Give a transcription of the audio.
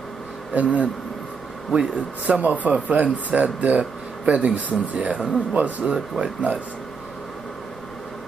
And some of our friends had weddings in there, and it was quite nice.